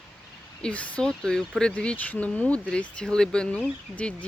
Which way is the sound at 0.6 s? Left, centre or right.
Centre.